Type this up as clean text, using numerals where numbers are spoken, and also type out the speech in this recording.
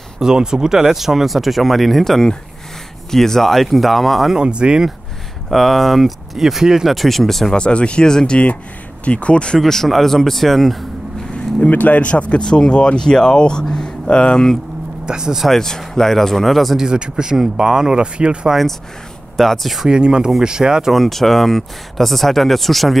So, und zu guter Letzt schauen wir uns natürlich auch mal den Hintern dieser alten Dame an und sehen, ihr fehlt natürlich ein bisschen was. Also hier sind die Kotflügel schon alle so ein bisschen in Mitleidenschaft gezogen worden, hier auch. Das ist halt leider so, ne? Das sind diese typischen Barn- oder Field Finds. Da hat sich früher niemand drum geschert und das ist halt dann der Zustand, wie